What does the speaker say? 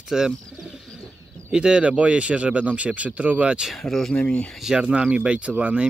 I tyle, boję się, że będą się przytruwać różnymi ziarnami bejcowanymi.